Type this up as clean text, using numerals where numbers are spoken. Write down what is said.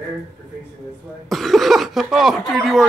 You're facing this way. Oh, dude, you are.